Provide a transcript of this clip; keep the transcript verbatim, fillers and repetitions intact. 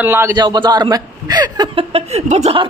लाग जाओ बाजार में, बाजार।